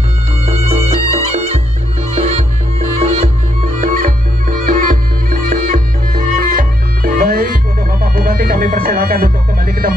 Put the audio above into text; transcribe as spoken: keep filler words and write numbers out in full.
Baik, untuk Bapak Bupati kami persilakan untuk kembali ke tempat.